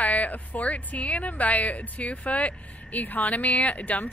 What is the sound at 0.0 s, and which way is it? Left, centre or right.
Speech, left.